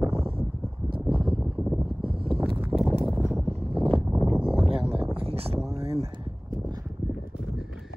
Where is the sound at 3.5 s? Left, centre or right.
Right.